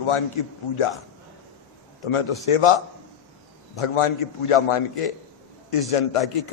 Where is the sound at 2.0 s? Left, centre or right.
Left.